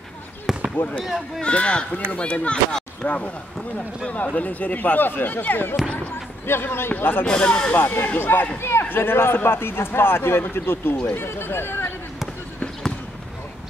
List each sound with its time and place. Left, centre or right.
0.5 s basketball bounce: centre
1.0 s speech: centre
1.4 s speech: left
4.4 s a man's voice: left
7.2 s speech: centre
7.7 s a man's voice: left
8.5 s a man's voice: left